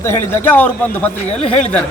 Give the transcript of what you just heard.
ಅಂತ ಹೇಳಿದ್ದಕ್ಕೆ ಅವರು ಬಂದು ಪತ್ರಿಕೆಯಲ್ಲಿ ಹೇಳಿದ್ದಾರೆ.